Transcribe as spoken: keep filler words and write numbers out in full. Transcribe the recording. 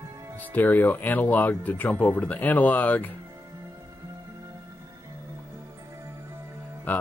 Stereo analog to jump over to the analog.